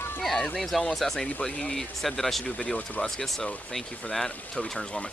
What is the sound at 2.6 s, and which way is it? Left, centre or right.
Speech, centre.